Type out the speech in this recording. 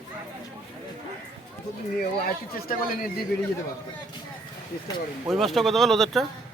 ও একটু চেষ্টা করলে নেট দিয়ে বেরিয়ে যেতে পারতো, চেষ্টা করেনি। ওই মাছটা কত গেল ওদেরটা?